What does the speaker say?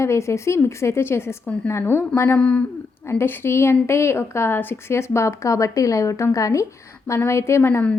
వేసేసి మిక్స్ అయితే చేసేసుకుంటున్నాను. మనం అంటే శ్రీ అంటే ఒక 6 ఇయర్స్ బాబు కాబట్టి ఇలా ఇవ్వటం, కానీ మనమైతే మనం.